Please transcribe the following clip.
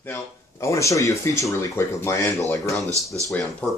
Now, I want to show you a feature really quick of my anvil. I ground this way on purpose.